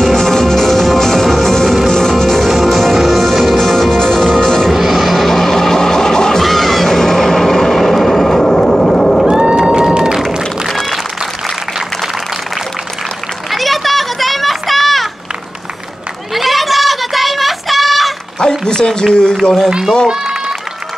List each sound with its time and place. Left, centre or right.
0.0 s music: centre
4.7 s music: centre
6.4 s a sound: centre
9.3 s run: right
9.9 s a sound: centre
10.7 s music: centre
13.5 s children playing: centre
16.3 s a sound: centre
18.7 s speech: centre
20.1 s run: centre